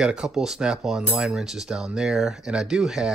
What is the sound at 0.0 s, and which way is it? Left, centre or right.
Cutlery, centre.